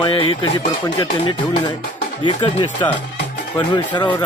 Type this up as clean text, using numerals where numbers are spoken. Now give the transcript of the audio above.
माया ही कधी प्रपंचात त्यांनी ठेवली नाही. एकच निष्ठा परमेश्वरावर.